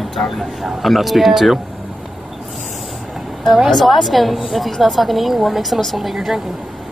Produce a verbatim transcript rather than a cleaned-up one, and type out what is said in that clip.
I'm not speaking to you. All right, so ask him if he's not talking to you. What makes him assume that you're drinking?